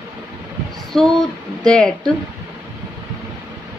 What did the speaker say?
So that.